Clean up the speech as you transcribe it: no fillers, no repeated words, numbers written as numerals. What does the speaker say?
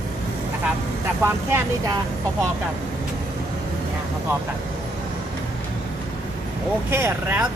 นะครับ แต่ความแคบนี่จะพอๆกัน เนี่ยพอๆกัน โอเคแล้ว